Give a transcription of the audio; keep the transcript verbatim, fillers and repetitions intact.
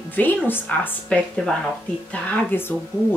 Venus-Aspekte waren auch die Tage so gut.